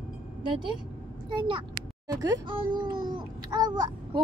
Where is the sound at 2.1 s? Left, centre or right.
Centre.